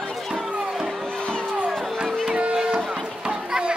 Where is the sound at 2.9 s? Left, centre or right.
Centre.